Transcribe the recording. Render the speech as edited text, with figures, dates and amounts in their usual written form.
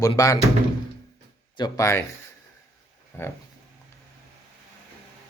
บนบ้าน จบไป ครับ